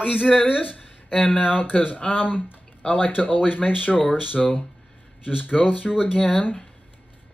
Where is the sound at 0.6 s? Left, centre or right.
Left.